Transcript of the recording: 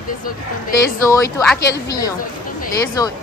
18 também. 18. Aquele vinho. 18 também. 18.